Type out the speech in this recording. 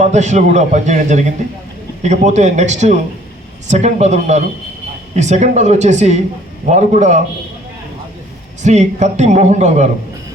ఉపాధ్యక్షులు కూడా పనిచేయడం జరిగింది. ఇకపోతే next second brother ఉన్నారు. ఈ సెకండ్ బ్రదర్ వచ్చేసి వారు కూడా శ్రీ కత్తి మోహన్ రావు గారు.